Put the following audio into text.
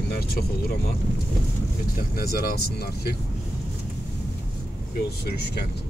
Çox olur, amma mütləq nəzərə alsınlar ki, yol sürüşkəndir.